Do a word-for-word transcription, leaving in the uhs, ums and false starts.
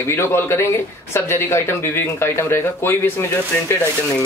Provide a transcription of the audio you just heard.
Video call करेंगे, सब जरी का आइटम, वीविंग का आइटम रहेगा, कोई भी इसमें जो है प्रिंटेड आइटम नहीं।